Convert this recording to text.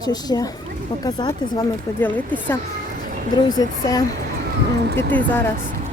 Хочу ще показати, з вами поділитися. Друзі, це піти зараз.